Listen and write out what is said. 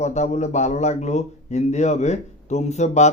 কথা বলে ভালো লাগলো, হিন্দি হবে তুমসে বাত।